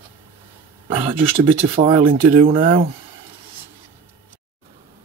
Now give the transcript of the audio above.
Right, just a bit of filing to do now.